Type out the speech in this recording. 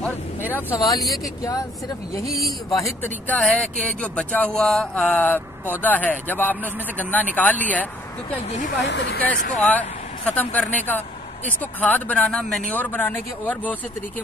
और मेरा सवाल ये कि क्या सिर्फ यही वाहिद तरीका है कि जो बचा हुआ पौधा है, जब आपने उसमें से गन्ना निकाल लिया है, तो क्या यही वाहिद तरीका है इसको ख़त्म करने का? इसको खाद बनाना, मैन्योर बनाने के और बहुत से तरीके।